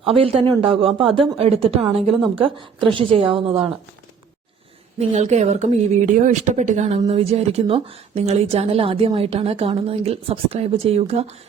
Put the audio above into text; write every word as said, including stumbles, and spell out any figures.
അവയിൽ തന്നെ ഉണ്ടാകും. അപ്പോൾ അതും എടുത്തിട്ടാണെങ്കിലും നമുക്ക് കൃഷി ചെയ്യാവുന്നതാണ്. നിങ്ങൾക്ക് ഏവർക്കും ഈ വീഡിയോ ഇഷ്ടപ്പെട്ട് കാണുമെന്ന് വിചാരിക്കുന്നു. നിങ്ങൾ ഈ ചാനൽ ആദ്യമായിട്ടാണ് കാണുന്നതെങ്കിൽ സബ്സ്ക്രൈബ് ചെയ്യുക.